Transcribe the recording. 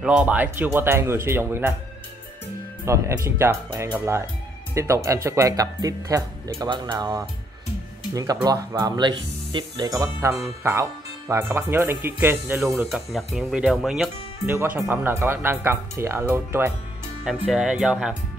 Loa bãi chưa qua tay người sử dụng Việt Nam. Rồi em xin chào và hẹn gặp lại. Tiếp tục em sẽ quay cặp tiếp theo để các bác nào những cặp loa và âm ly tiếp để các bác tham khảo, và các bác nhớ đăng ký kênh để luôn được cập nhật những video mới nhất. Nếu có sản phẩm nào các bác đang cần thì alo cho em, em sẽ giao hàng.